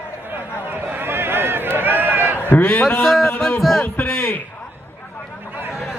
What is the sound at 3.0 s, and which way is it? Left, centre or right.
Speech, centre.